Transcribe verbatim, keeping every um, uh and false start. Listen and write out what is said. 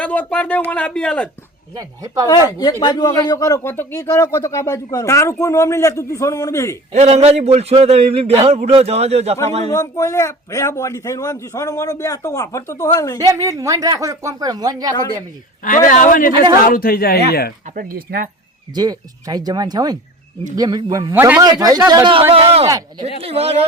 દોત પાડ દે મને આ બી હાલત. એટલે નહીં પાડતા. એ, એક બાજુ આગળીઓ કરો, કો તો કી કરો, કો તો કા બાજુ કરો. તારું કોઈ નોમ નહીં લેતું, તું સોનું મોનું બેહી. એ રંગાજી, બોલશો તમે એમની બેહર બુડો જવા દો જફા મારી. પણ એનું નોમ કોઈ લે ભે, આ બોડી થઈને આમ થયું. સોનું મોનું બે તો વાપરતો તો હાલ નહીં. બે મિનિટ મૌન રાખો, એક કામ કરો, મૌન રાખો બે મિનિટ. અરે આવે ને એટલે ચાલુ થઈ જાય યાર. આપણા દેશના જે શહીદ જવાન છે હોય ને, બે મિનિટ મૌન રાખજો તમારા ભાઈ ક્યાં એટલે બધું બંધ થાય યાર. કેટલી વાર?